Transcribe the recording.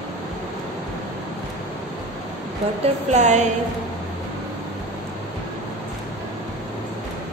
Butterfly.